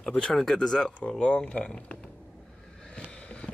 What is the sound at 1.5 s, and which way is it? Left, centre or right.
Speech, left.